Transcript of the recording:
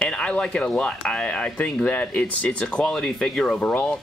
And I like it a lot. I think that it's a quality figure overall.